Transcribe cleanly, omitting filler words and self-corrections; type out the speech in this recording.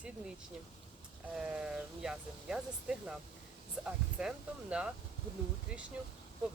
Сідничні м'язи, м'язи стегна з акцентом на внутрішню.